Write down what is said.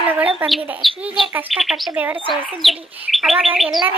ಬಂದಿದೆ. ಹೀಗೆ ಕಷ್ಟಪಟ್ಟು ಬೆವರು ಸುರಿಸಿ ದುಡಿ. ಅವಾಗ ಎಲ್ಲರ.